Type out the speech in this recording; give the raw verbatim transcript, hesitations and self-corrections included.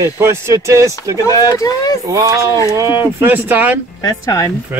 Post your test. Look at that. Wow, wow. First time. First time.